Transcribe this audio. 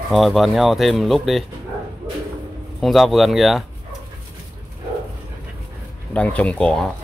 Rồi vờn nhau thêm một lúc đi. Không ra vườn kìa. Đang trồng cỏ.